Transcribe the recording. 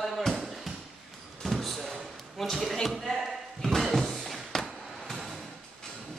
Learned. So once you get the hang of that, do this.